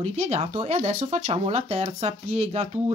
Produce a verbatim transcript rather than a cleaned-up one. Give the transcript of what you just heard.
Ripiegato e adesso facciamo la terza piegatura.